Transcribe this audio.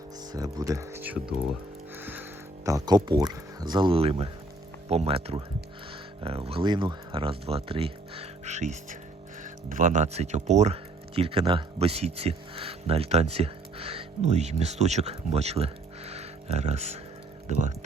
Все буде чудово. Так, опор. Залили ми по метру в глину. Раз, два, три, шість, 12 опор тільки на бесідці, на альтанці. Ну і місточок бачили. Раз, два,